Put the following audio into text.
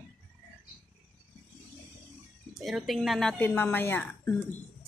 Pero tingnan natin mamaya.